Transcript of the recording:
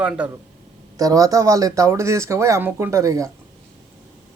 అంటారు. తర్వాత వాళ్ళు తవుడు తీసుకుపోయి అమ్ముకుంటారు ఇక.